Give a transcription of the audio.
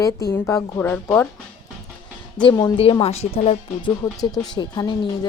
তিন পাক ঘোরার পর যে মন্দিরে মা শীতলার পুজো হচ্ছে তো সেখানে নিয়ে।